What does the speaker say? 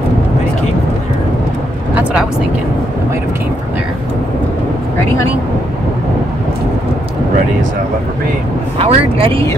It came from there. That's what I was thinking. It might have came from there. Ready, honey? Ready as I'll ever be. Howard, ready?